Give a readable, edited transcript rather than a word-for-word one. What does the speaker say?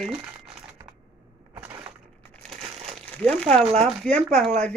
Viens par là, viens par là.